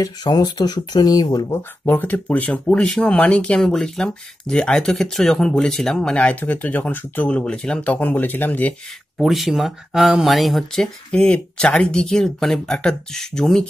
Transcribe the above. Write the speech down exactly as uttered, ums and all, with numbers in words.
সমস্ত সূত্র নিয়েই বলবো। বর্গক্ষেত্রের পরিসীমা, পরিসীমা মানে কি আমি বলেছিলাম যে আয়তক্ষেত্র যখন বলেছিলাম, মানে আয়তক্ষেত্র যখন সূত্রগুলো বলেছিলাম তখন বলেছিলাম যে পরিসীমা মানেই হচ্ছে এ চারিদিকের মানে একটা জমি।